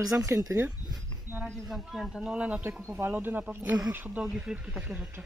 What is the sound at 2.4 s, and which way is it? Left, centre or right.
Speech, right.